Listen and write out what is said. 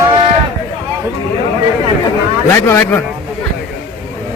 Light মার, light মার।